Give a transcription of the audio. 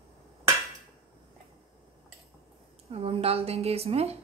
अब हम डाल देंगे इसमें।